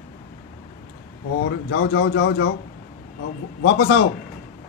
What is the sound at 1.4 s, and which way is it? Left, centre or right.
Speech, left.